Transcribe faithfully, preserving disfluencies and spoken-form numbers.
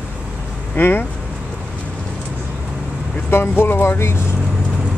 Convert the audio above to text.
Mm-hmm. Yo estoy en Boulevard East.